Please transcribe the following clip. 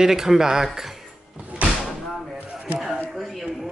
To come back.